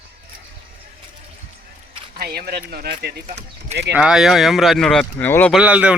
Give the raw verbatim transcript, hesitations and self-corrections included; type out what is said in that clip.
હા, યમરાજ નો રથ છે દીપા. હા, યમરાજ નો રથ ને ઓલો ભલ્લાલ દેવ.